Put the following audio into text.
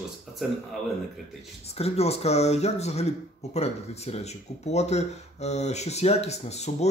А це але не критично. Скажіть, будь ласка, як взагалі попередити ці речі? Купувати щось якісне з собою?